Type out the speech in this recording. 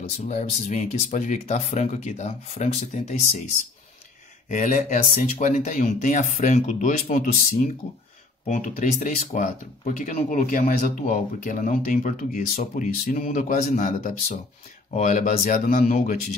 Do celular, vocês vêm aqui, você pode ver que tá Franco aqui, tá? Franco 76. Ela é a 141. Tem a Franco 2.5.334. Por que que eu não coloquei a mais atual? Porque ela não tem em português, só por isso. E não muda quase nada, tá, pessoal? Ó, ela é baseada na Nougat.